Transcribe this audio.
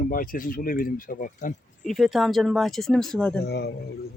Bahçesini sulayıverdim sabahtan. Ülfet amcanın bahçesini mi suladın? Ya, orada.